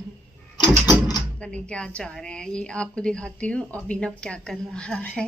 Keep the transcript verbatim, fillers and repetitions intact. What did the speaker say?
पता नहीं क्या चाह रहे हैं ये, आपको दिखाती हूँ अभिनव क्या कर रहा है।